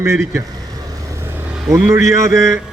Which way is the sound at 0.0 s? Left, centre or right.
Right.